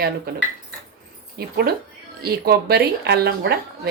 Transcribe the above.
యాలకులు. ఇప్పుడు ఈ కొబ్బరి అల్లం కూడా.